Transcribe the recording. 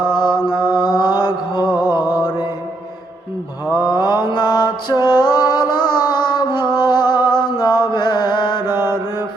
ভাঙা ঘরে ভাঙা চালা ভাঙা বেড়ার।